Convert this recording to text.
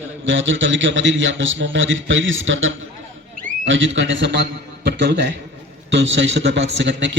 गुहागर तालुक्यामधील या मोसमामधील पहिली स्पर्धा आयोजित करण्याचा मान पटकावला आहे तो साई बाग संघटना.